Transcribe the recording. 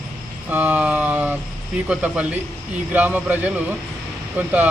P Kothapalli ఈ గ్రామ ప్రజలు కొంత.